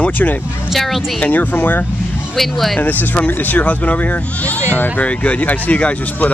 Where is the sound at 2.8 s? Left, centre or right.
Left.